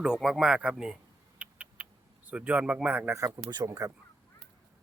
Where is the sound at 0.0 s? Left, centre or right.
Centre.